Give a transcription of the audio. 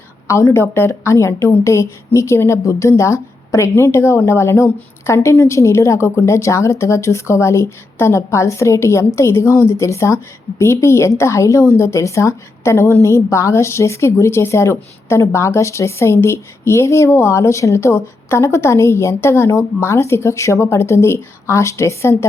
అవును డాక్టర్ అని అంటూ ఉంటే, మీకేమైనా బుద్ధుందా? ప్రెగ్నెంట్గా ఉన్న వాళ్ళను కంటి నుంచి నీళ్లు రాకోకుండా జాగ్రత్తగా చూసుకోవాలి. తన పల్స్ రేటు ఎంత ఇదిగా ఉంది తెలుసా? బీపీ ఎంత హైలో ఉందో తెలుసా? తనని బాగా స్ట్రెస్కి గురి చేశారు. తను బాగా స్ట్రెస్ అయింది. ఏవేవో ఆలోచనలతో తనకు తానే ఎంతగానో మానసిక క్షోభ పడుతుంది. ఆ స్ట్రెస్ అంతా.